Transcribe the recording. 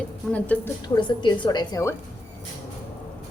मग नंतर थोडंसं तेल सोडायचं यावर.